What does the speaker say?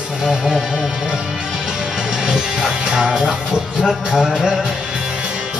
お宝お宝。